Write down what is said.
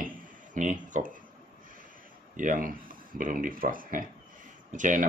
Ni kopi yang belum defrost eh. Macam mana nak